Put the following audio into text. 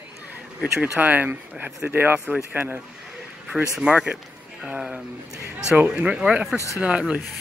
A good chunk of time. I have the day off really to kind of peruse the market. So in our efforts to not really